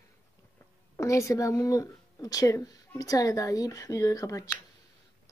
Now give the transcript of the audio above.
Neyse, ben bunu içerim. Bir tane daha yiyip videoyu kapatacağım.